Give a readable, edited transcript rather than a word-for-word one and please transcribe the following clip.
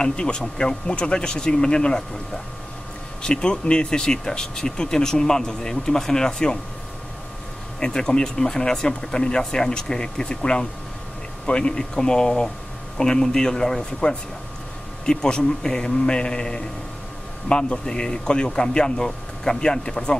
Antiguas, aunque muchos de ellos se siguen vendiendo en la actualidad. Si tú tienes un mando de última generación, entre comillas última generación, porque también ya hace años que circulan, pues, como con el mundillo de la radiofrecuencia, tipos mandos de código cambiante,